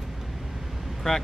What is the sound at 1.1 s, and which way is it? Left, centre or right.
Speech, left.